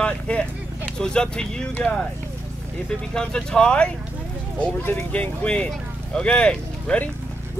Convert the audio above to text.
Hit. So it's up to you guys. If it becomes a tie, over to the king queen. Okay, ready?